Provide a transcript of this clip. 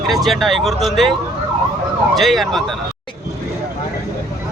కాంగ్రెస్ జెండా ఎగురుతుంది. జై హనుమంతన.